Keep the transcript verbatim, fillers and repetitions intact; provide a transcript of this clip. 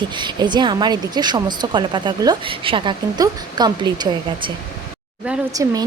এই যে আমার এদিকে সমস্ত কলাপাতাগুলো শাঁখা কিন্তু কমপ্লিট হয়ে গেছে। এবার হচ্ছে মেন।